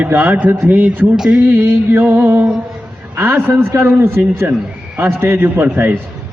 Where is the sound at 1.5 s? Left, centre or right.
Right.